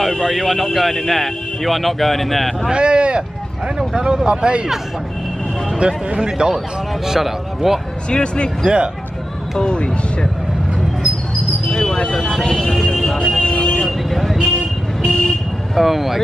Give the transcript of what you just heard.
No, bro, you are not going in there. You are not going in there. Yeah. I'll pay you. They're $300. Shut up. What? Seriously? Yeah. Holy shit. Oh my